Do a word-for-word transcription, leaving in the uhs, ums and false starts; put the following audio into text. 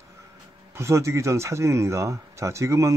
부서지기 전 사진입니다. 자, 지금은